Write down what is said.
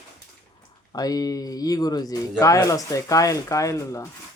అవి ఈ గురూజీ కాయలు వస్తాయి, కాయలు కాయలు.